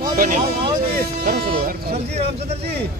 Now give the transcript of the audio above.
आओ जी। करो शुरू। सर जी, रामचंद्र जी।